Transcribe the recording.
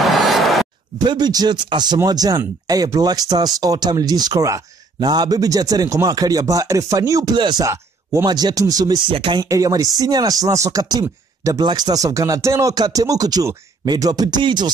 Baby Jet Asamoah Gyan ɛyɛ Black Stars all-time leading scorer, na Baby Jet ɛde nkɔmɔ akari aba ɛde fa new players a wɔn agye atum so mesi akan ɛde ama the senior national soccer team, the Black Stars of Ghana. Deno Katemukuchu may drop details.